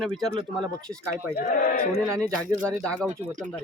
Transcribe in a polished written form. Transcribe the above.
विचारलं, तुम्हाला बक्षीस काय पाहिजे? सोने नाणे जहागीरदारी, 10 गावची वतनदारी.